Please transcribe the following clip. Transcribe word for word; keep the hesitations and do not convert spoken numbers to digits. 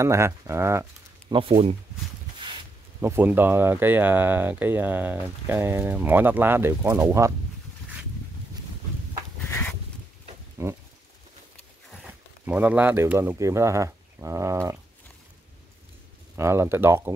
Nè ha, à, nó phun nó phun cái cái cái, cái mỗi nách lá đều có nụ hết. Ừ. Mỗi nách lá đều lên nụ kim hết đó ha. Đó. Đó, lên tới đọt cũng.